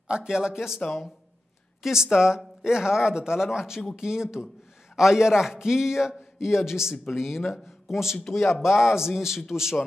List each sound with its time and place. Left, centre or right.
0.1 s speech: centre
1.8 s speech: centre